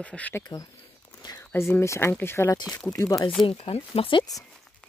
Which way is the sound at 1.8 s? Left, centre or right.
Left.